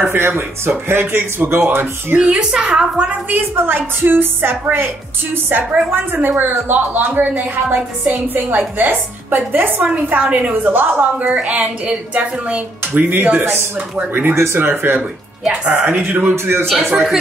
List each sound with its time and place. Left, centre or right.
0.1 s a woman's voice: right
2.1 s a woman's voice: centre
3.1 s a woman's voice: right
11.3 s a woman's voice: right
14.3 s a woman's voice: right
15.4 s speech: centre
16.0 s a woman's voice: right
16.6 s speech: centre
16.9 s a woman's voice: centre